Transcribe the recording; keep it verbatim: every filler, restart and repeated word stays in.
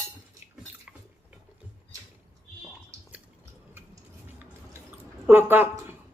ഉണക്ക.